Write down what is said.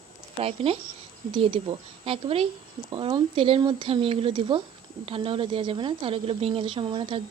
Fry প্যানে দিয়ে দেবো। একেবারেই গরম তেলের মধ্যে আমি এগুলো দিব, ঠান্ডা হলে দেওয়া যাবে না, তাহলে এগুলো ভেঙে যাওয়ার সম্ভাবনা থাকবে।